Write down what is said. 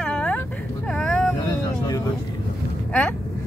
Ha?